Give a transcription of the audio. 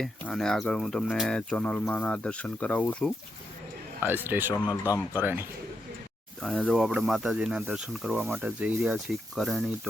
અને આગળ હું તમને સોનલમાના દર્શન કરાવું છું. આ શ્રી સોનલધામ કરેણી. અહીંયા જો આપણે માતાજીના દર્શન કરવા માટે જઈ રહ્યા છીએ કરેણી. તો.